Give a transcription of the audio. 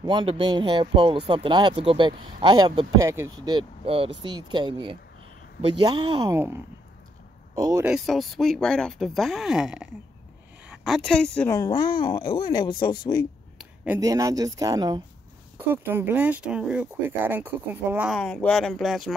Wonderbean half pole or something. I have to go back. I have the package that the seeds came in. But y'all, oh, they so sweet right off the vine. I tasted them raw. Oh, and they were so sweet. And then I just kind of cooked them, blanched them real quick. I didn't cook them for long. Well, I didn't blanch them.